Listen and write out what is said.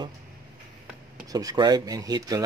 Subscribe and hit the